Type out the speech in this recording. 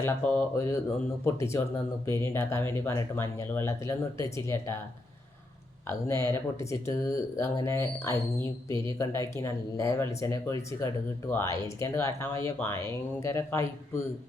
അപ്പോൾ ഒന്ന് പൊട്ടിച്ച് കൊണ്ടുവന്ന് ഉപ്പേരി ഉണ്ടാക്കാൻ വേണ്ടി പറഞ്ഞിട്ട് മഞ്ഞൾ വെള്ളത്തിലൊന്നും ഇട്ട് വെച്ചില്ല കേട്ടാ. അത് നേരെ പൊട്ടിച്ചിട്ട് അങ്ങനെ അരിഞ്ഞ് ഉപ്പേരിയൊക്കെ ഉണ്ടാക്കി നല്ല വെളിച്ചെണ്ണയൊക്കെ ഒഴിച്ച് കടുക് ഇട്ട് വായിലേക്കാണ്ട് കാട്ടാൻ വയ്യ, ഭയങ്കര കയ്പ്പ്.